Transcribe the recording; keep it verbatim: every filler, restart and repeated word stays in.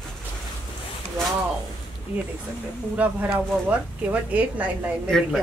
वाह, ये देख सकते हैं पूरा भरा हुआ वर्क केवल eight nine nine में। देखिए।